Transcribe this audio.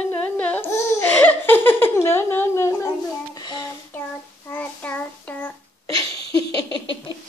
No, no. No, no, no, no, no.